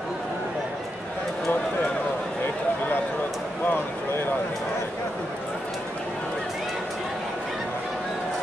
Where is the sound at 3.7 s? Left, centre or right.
Left.